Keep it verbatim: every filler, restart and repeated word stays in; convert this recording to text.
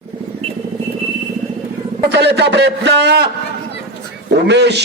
चालायचा प्रयत्न उमेश.